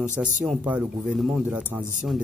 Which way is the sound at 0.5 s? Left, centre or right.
Centre.